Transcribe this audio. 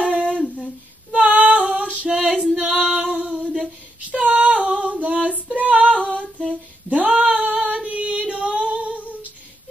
Vaše znade što vas prate dan i noć.